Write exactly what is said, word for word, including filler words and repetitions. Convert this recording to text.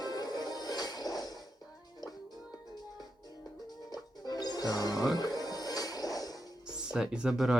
Так. Все, і забираємо.